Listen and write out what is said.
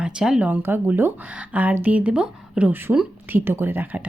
কাঁচা লঙ্কাগুলো, আর দিয়ে দেব রসুন থিতো করে রাখাটা।